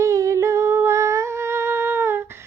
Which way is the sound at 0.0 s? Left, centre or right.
Right.